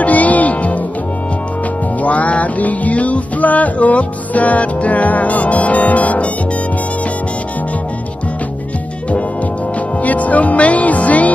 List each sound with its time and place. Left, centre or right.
0.0 s music: left
2.0 s music: left
10.0 s music: left